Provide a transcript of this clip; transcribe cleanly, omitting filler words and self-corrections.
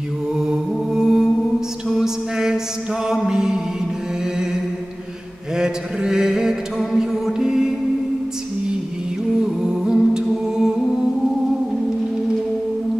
Iustus es, Domine, et rectum iudicium tuum.